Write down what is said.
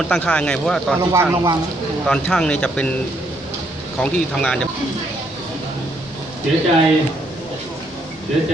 ตั้งค่าไงเพราะว่าตอน ระวัง ที่ช่าง ระวัง ตอนช่างเนี่ยจะเป็นของที่ทำงานจะ เสียใจ เสียใจ